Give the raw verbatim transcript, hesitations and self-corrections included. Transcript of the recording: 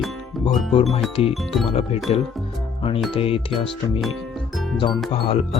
भरपूर माहिती तुम्हाला भेटेल आणि ते इतिहास तुम्ही जाऊन पाहाल.